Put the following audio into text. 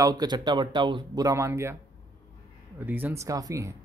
South का चट्टा बट्टा वो बुरा मान गया। रीजंस काफ़ी हैं।